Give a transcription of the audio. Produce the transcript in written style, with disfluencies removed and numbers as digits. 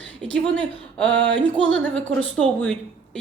Які вони ніколи не використовують.